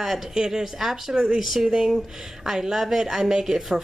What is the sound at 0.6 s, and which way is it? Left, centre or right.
A woman's voice, centre.